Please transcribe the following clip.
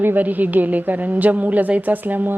रविवारी हे गेले, कारण जम्मूला जायचं असल्यामुळं.